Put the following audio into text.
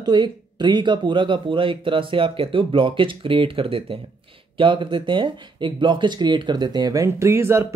तो एक ट्री का पूरा का पूरा एक तरह से आप कहते हो ब्लॉकेज क्रिएट कर देते हैं। क्या कर देते हैं? एक ब्लॉकेज क्रिएट कर देते हैं। When trees are